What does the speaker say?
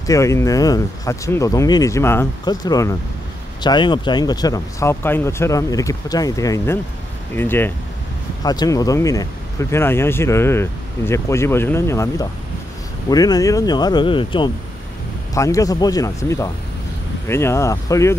되어 있는 하층 노동민이지만 겉으로는 자영업자인 것처럼, 사업가인 것처럼 이렇게 포장이 되어 있는 이제 하층 노동민의 불편한 현실을 이제 꼬집어주는 영화입니다. 우리는 이런 영화를 좀 반겨서 보진 않습니다. 왜냐, 헐리우드.